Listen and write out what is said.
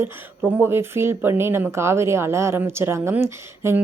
ரொம்பவே ஃபீல் பண்ணி நம்ம காவேரி அழ ஆரம்பிச்சிடறாங்க.